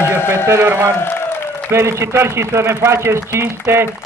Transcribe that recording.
Pe Teleorman. Felicitări și să ne faceți cinste.